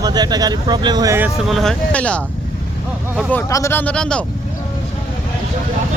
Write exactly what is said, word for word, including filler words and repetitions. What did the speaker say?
আমাদের একটা গাড়ির প্রবলেম হয়ে গেছে মনে হয়। অল্প টান দাও, টান দাও, টান দাও।